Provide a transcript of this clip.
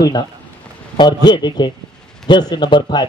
और ये देखिए जर्सी नंबर 5।